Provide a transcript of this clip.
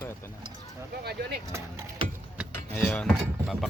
Ito na. Ayan. Ngayon,